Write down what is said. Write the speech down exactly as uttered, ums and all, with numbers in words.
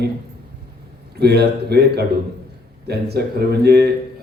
वेळात वेळ काढून त्यांचं खरं म्हणजे.